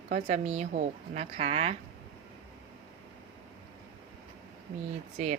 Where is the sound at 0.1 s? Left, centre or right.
Right.